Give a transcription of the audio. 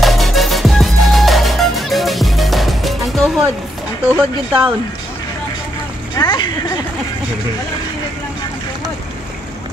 Ang tuhod yun taon.